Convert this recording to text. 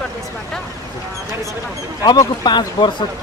प्रदेशबाट। अबको 5 वर्ष।